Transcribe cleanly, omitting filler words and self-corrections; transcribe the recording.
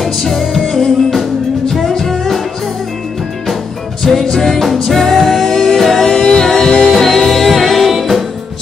Change, change, change, change, change, change.